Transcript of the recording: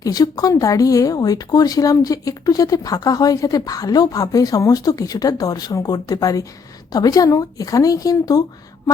কিছুক্ষণ দাঁড়িয়ে ওয়েট করছিলাম যে একটু যাতে ফাঁকা হয়, যাতে ভালোভাবে সমস্ত কিছুটা দর্শন করতে পারি। তবে জানো, এখানেই কিন্তু।